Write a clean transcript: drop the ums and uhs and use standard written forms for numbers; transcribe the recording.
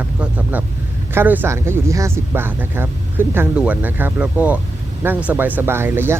ก็สำหรับค่าโดยสารก็อยู่ที่ 50 บาทนะครับ ขึ้นทางด่วนนะครับ แล้วก็นั่งสบายๆระยะ